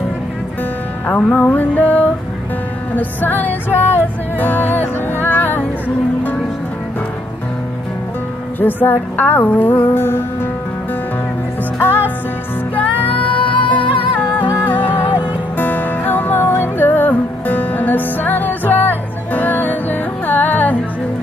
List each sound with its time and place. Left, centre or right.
1.0 s music: left
8.5 s music: left
12.7 s music: left